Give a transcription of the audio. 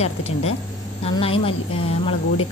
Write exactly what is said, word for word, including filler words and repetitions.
ചേർത്തിട്ടുണ്ട്. നന്നായി മല്ലി മുളക് പൊടി.